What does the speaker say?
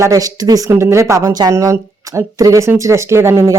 Rest తీసుకుంటుంది పాపం, చాలా 3 డేస్ నుంచి రెస్ట్ లేదనింది.